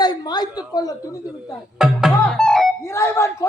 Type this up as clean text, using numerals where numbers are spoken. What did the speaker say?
மாய்த்துக் கொள்ள துணிந்து விட்டாய். இறைவன்.